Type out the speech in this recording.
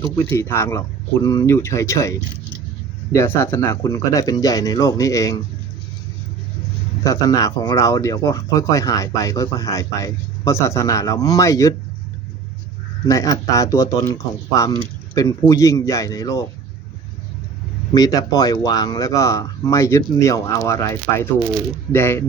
ทุกวิถีทางหรอก คุณอยู่เฉยๆ เดี๋ยวศาสนาคุณก็ได้เป็นใหญ่ในโลกนี้เอง ศาสนาของเราเดี๋ยวก็ค่อยๆหายไป ค่อยๆหายไป เพราะศาสนาเราไม่ยึดในอัตตาตัวตนของความเป็นผู้ยิ่งใหญ่ในโลก มีแต่ปล่อยวางแล้วก็ไม่ยึดเหนี่ยวเอาอะไรไปสู่